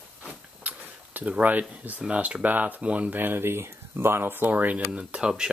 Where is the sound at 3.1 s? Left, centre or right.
Right.